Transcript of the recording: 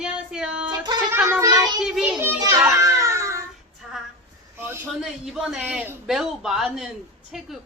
안녕하세요. 책한 엄마 TV입니다. 자, 저는 이번에 매우 많은 책을